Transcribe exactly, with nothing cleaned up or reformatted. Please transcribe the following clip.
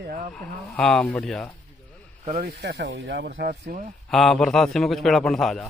हाँ बढ़िया। कलर इसका कैसा हो जा बरसात से में? हाँ, बरसात से में कुछ पेड़ापन सा आ जा।